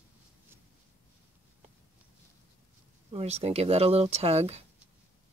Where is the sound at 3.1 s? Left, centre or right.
Centre.